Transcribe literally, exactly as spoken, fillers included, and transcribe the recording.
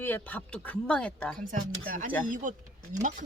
위에 밥도 금방 했다. 감사합니다. 진짜. 아니 이거 이만큼.